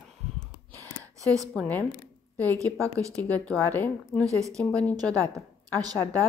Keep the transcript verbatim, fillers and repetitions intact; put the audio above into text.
Se spune că echipa câștigătoare nu se schimbă niciodată. Așadar,